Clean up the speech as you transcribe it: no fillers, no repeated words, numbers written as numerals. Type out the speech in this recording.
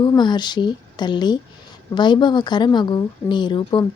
మహర్షి, తల్లి, వైభవకరమగు నీ రూపం.